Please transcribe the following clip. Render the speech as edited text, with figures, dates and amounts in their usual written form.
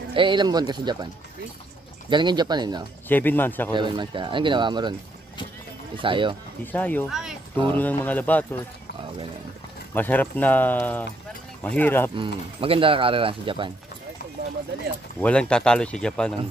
Eh, ilang buwan ka sa Japan? Galing yung Japan eh, no? 7 months ako. 7 months ka. Anong ginawa mo ron? Isayo. Isayo, turo ng mga labatos. Oo, ganun. Masarap na mahirap. Maganda karera sa Japan. Walang tatalo sa Japan. Ang